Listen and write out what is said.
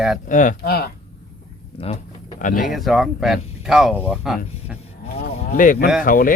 เออ เอาอันนี้ นี่ 289 บ่ เลขมันเข้าแล